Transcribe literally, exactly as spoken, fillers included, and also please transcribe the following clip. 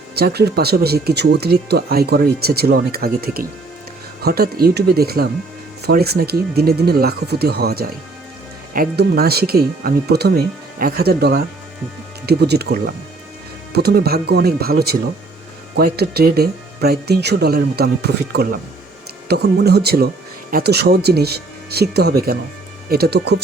চাকরির পাশাপাশি কিছু অতিরিক্ত আয় করার ইচ্ছা ছিল অনেক আগে থেকেই। হঠাৎ ইউটিউবে দেখলাম ফরেক্স নাকি দিনে দিনে লাখপতি হওয়া যায়। একদম না শিখেই আমি প্রথমে এক হাজার ডলার ডিপোজিট করলাম। প্রথমে ভাগ্য অনেক ভালো ছিল, কয়েকটা ট্রেডে প্রায় তিনশো ডলারের মতো আমি প্রফিট করলাম। তখন মনে হচ্ছিল, এত সহজ জিনিস শিখতে হবে কেন, এটা তো খুব।